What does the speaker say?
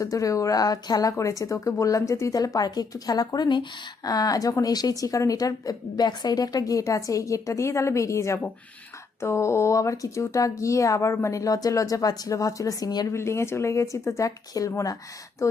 ধরে ওরা খেলা করেছে। তো ওকে বললাম যে তুই তাহলে পার্কে একটু খেলা করে নে, যখন এসেইছি, কারণ এটার ব্যাক সাইডে একটা গেট আছে, এই গেটটা দিয়ে তাহলে বেরিয়ে যাব। তো ও আবার কিছুটা গিয়ে আবার মানে লজ্জা লজ্জা পাচ্ছিলো, ভাবছিল সিনিয়র বিল্ডিংয়ে চলে গেছি, তো যাক খেলবো না। তো।